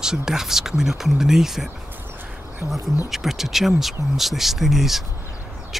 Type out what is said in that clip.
Lots of daffs coming up underneath it. They'll have a much better chance once this thing is